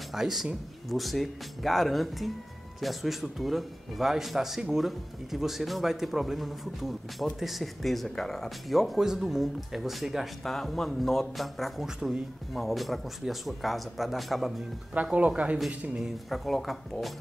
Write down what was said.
Aí sim, você garante que a sua estrutura vai estar segura e que você não vai ter problema no futuro. E pode ter certeza, cara, a pior coisa do mundo é você gastar uma nota para construir uma obra, para construir a sua casa, para dar acabamento, para colocar revestimento, para colocar porta.